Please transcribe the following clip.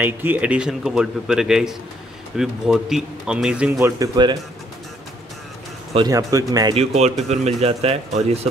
Nike addition का wallpaper है guys, ये भी बहुत ही अमेजिंग वॉलपेपर है। और यहाँ आपको एक मैरियो का वॉलपेपर मिल जाता है और ये सब।